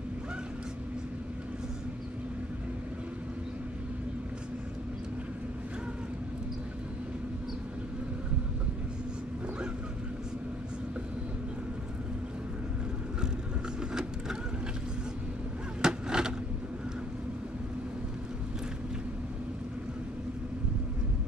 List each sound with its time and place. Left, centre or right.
15.8 s vehicle: centre